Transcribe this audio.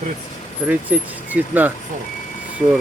30. 30, цвітна. 40.